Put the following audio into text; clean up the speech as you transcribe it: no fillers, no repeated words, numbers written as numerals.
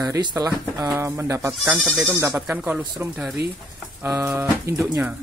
Hari setelah mendapatkan cempe itu mendapatkan kolostrum dari induknya.